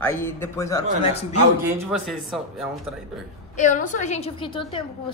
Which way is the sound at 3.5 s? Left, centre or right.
Left.